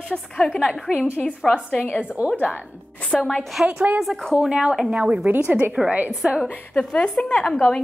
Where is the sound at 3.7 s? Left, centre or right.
Right.